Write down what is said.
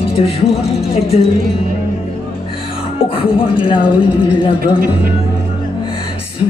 De joie et de au coin de la rue là-bas.